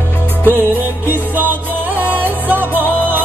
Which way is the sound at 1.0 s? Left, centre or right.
Right.